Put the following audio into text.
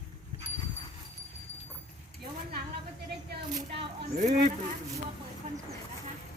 เดี๋ยววันหลังเราก็จะได้เจอหมูดาว on tour นะคะทัวร์เปิดคอนเสิร์ตนะคะ